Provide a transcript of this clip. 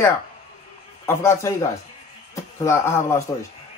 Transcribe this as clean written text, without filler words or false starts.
Yeah, I forgot to tell you guys, because I have a lot of stories.